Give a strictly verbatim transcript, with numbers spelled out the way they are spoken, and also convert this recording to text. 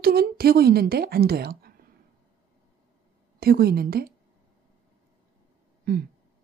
등은 되고 있는데 안 돼요. 되고 있는데? 음.